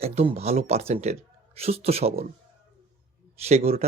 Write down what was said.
একদম ভালো পার্সেন্টের, সুস্থ সবল। সে গরুটা।